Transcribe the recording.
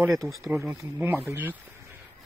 Туалеты устроили, вон там бумага лежит.